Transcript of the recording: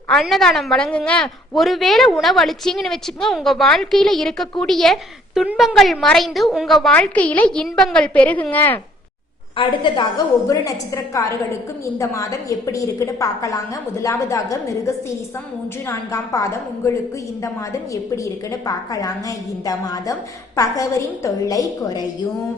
அன்னதானம் வழங்குங்க. ஒருவேளை உணவு அளிச்சிங்கன்னு வச்சுக்கோங்க, உங்க வாழ்க்கையில இருக்கக்கூடிய துன்பங்கள் மறைந்து உங்க வாழ்க்கையில இன்பங்கள் பெருகுங்க. அடுத்ததாக ஒவ்வொரு நட்சத்திரக்காரர்களுக்கும் இந்த மாதம் எப்படி இருக்குன்னு பார்க்கலாங்க. முதலாவதாக மிருகசீரிசம் 3, 4ஆம் பாதம் உங்களுக்கு இந்த மாதம் எப்படி இருக்குன்னு பார்க்கலாங்க. இந்த மாதம் பகவரின் தொல்லை குறையும்.